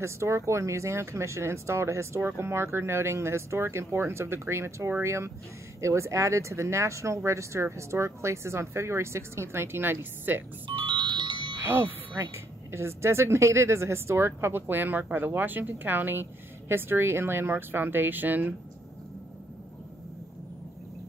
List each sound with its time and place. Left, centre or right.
0.0 s speech: right
10.8 s music: right
11.6 s speech: right